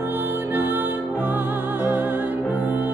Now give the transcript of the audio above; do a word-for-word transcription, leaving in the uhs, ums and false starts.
No, not one.